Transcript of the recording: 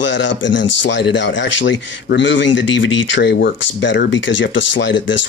That up and then slide it out. Actually, removing the DVD tray works better because you have to slide it this